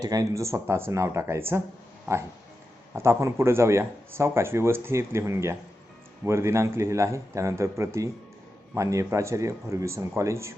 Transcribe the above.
ठिकाणी तुमचं स्वतःचं नाव टाकायचं आहे. आता आपण पुढे जाऊया. सावकाश व्यवस्थित लिहून घ्या. वर दिनांक लिहिलेला आहे, त्यानंतर प्रति माननीय प्राचार्य, फर्ग्युसन कॉलेज.